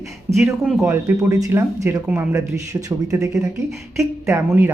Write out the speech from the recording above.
যেরকম গল্পে পড়েছিলাম, যেরকম আমরা দৃশ্য ছবিতে দেখে থাকি, ঠিক তেমনই।